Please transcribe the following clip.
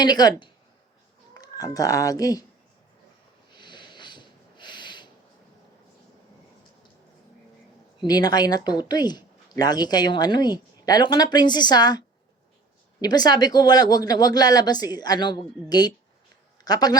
Yung likod. Aga-aga eh. Hindi na kayo natuto eh. Lagi kayong ano eh. Lalo ka na, princess ha. Di ba sabi ko wag lalabas ano gate. Kapag